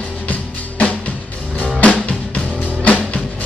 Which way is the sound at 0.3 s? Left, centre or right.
Left.